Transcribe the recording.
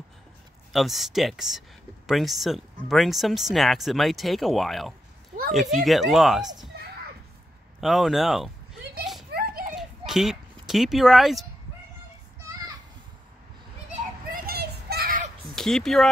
Of sticks. Bring some snacks. It might take a while if you get lost. Oh no. Keep your eyes. Keep your